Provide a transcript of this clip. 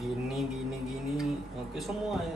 Gini, gini, gini. Oke, semua ya.